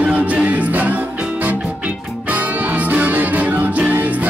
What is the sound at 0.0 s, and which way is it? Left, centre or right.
A capella, right.